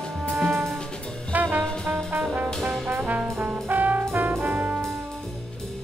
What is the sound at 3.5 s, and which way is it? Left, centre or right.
Brass instrument, right.